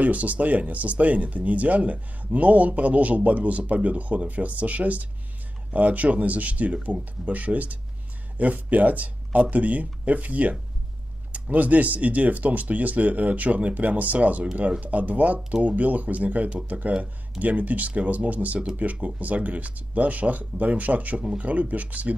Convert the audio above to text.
Состояние. Состояние-то не идеальное, но он продолжил борьбу за победу ходом ферзь c6. Черные защитили пункт b6, f5, a3, fe. Но здесь идея в том, что если черные прямо сразу играют а2, то у белых возникает вот такая геометрическая возможность эту пешку загрызть. Да, шах, даем шаг черному королю, пешку съедают.